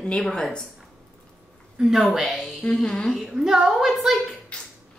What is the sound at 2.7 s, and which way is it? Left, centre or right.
Speech, centre.